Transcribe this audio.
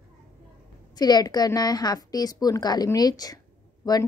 फिर ऐड करना है हाफ टी स्पून काली मिर्च, 1